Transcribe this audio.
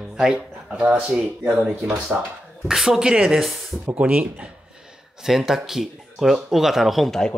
はい、新しい宿に来ました。クソ綺麗です。ここに洗濯機。これ、尾形の本体。こ